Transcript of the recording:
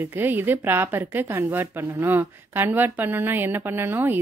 இருக்குது. இது ப்ராப்பருக்கு கன்வெர்ட் பண்ணணும். கன்வெர்ட் பண்ணணும்னா என்ன பண்ணணும்?